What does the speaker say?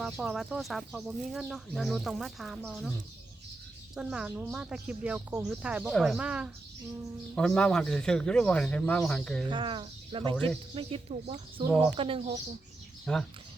ว่าพ่อว่าโทรศัพท์พ่อบ่มีเงินเนาะเดี๋ยวหนูต้องมาถามเอาเนาะ ส่วนมากหนูมาแต่คลิปเดียวโค้งสุดท้ายบ่ค่อยมา มันมาหันก็ถืออยู่ด้วยว่าเห็นมาหันก็ ค่ะ แล้วไม่คิดถูกบ่06กับ16 ฮะ